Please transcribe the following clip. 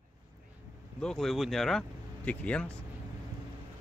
Daug laivų nėra, tik vienas.